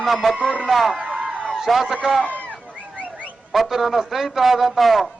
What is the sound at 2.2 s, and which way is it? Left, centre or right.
Speech, left.